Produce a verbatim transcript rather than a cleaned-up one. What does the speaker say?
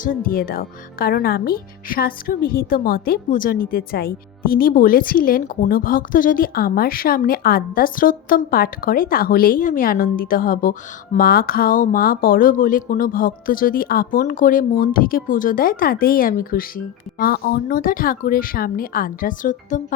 দিয়ে দাও, কারণ আমি শাস্ত্রবিহিত মতে পুজো নিতে চাই। তিনি বলেছিলেন, কোনো ভক্ত যদি আমার সামনে আদ্যাস্তোত্রম পাঠ করে তাহলেই আমি আনন্দিত হব। মা খাও মা পড়ো বলে কোনো ভক্ত যদি আপন করে মন থেকে পুজো দেয় তাতেই আমি খুশি। মা অন্নদা ঠাকুরের সামনে আদ্যাস্তোত্রম।